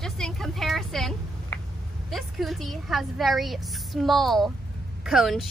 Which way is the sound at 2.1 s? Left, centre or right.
Centre.